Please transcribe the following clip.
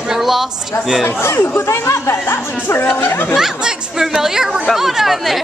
We're lost. Yeah. Ooh, go down that bit. That looks familiar. That looks familiar. We're going down there.